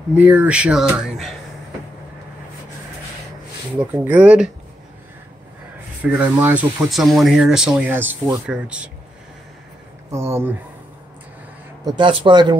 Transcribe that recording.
Mirrorshine. Looking good. Figured I might as well put some on here. This only has 4 coats. But that's what I've been